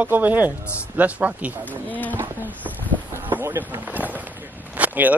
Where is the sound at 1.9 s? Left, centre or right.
Left.